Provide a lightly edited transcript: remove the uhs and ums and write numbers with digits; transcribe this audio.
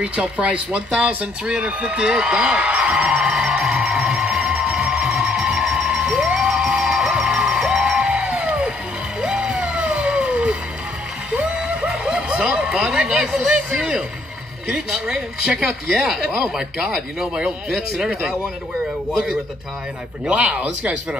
Retail price $1,358. What's up, buddy? Nice to see you. Can you It's not raining. Check out? Yeah. Oh my God! You know my old bits and everything. I wanted to wear a wire with a tie, and I forgot. Wow, this guy's been a